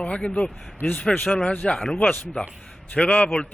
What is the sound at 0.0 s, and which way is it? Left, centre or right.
Speech, left.